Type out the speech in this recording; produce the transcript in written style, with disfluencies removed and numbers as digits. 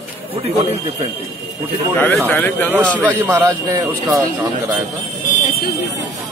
Hutikoti is different thing. वो शिवाजी महाराज ने उसका काम कराया था।